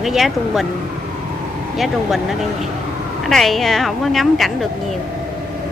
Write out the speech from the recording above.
Cái giá trung bình đó cả nhà. Ở đây không có ngắm cảnh được nhiều.